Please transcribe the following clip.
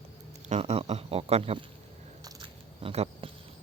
เอาออกก่อนครับ เอาครับ